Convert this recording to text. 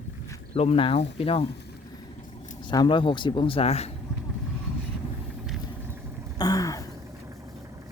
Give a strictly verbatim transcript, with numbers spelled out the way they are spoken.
ลมหนาวพี่น้อง สามร้อยหกสิบ องศา